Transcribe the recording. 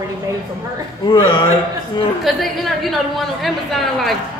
Already made from her. Right. Cause they, you know the one on Amazon, like.